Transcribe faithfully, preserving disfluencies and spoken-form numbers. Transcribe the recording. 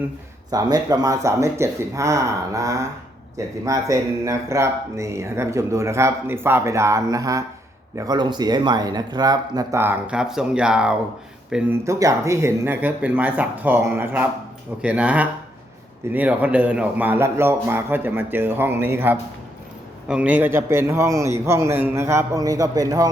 สามเมตรประมาณสามเมตรเจ็ดสิบห้านะเจ็ดสิบห้าเซนนะครับนี่ให้ท่านผู้ชมดูนะครับ นี่ฝ้าเพดานนะฮะเดี๋ยวเขาลงสีให้ใหม่นะครับ หน้าต่างครับทรงยาวเป็นทุกอย่างที่เห็นนะครับเป็นไม้สักทองนะครับโอเคนะฮะ ทีนี้เราก็เดินออกมาลัดลอกมาก็จะมาเจอห้องนี้ครับ ห้องนี้ก็จะเป็นห้องอีกห้องหนึ่งนะครับ ห้องนี้ก็เป็นห้อง